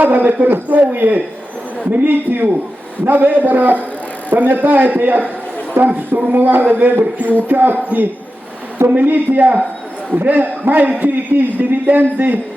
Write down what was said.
Влада використовує міліцію на виборах. Пам'ятаєте, як там штурмували виборчі участки, то міліція, вже маючи якісь дивіденди,